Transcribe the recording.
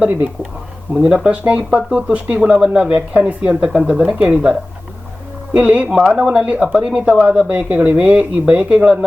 ಬರಿಬೇಕು. ಮುಂದಿನ ಪ್ರಶ್ನೆ 20, ತುಷ್ಟಿಗುಣವನ್ನು ವ್ಯಾಖ್ಯಾನಿಸಿ ಅಂತಕ್ಕಂಥದ್ದನ್ನು ಕೇಳಿದ್ದಾರೆ. ಇಲ್ಲಿ ಮಾನವನಲ್ಲಿ ಅಪರಿಮಿತವಾದ ಬಯಕೆಗಳಿವೆ. ಈ ಬಯಕೆಗಳನ್ನು